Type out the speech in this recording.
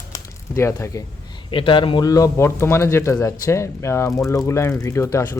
দেয়া থাকে। এটার মূল্য বর্তমানে যেটা যাচ্ছে, মূল্যগুলো আমি ভিডিওতে আসলে।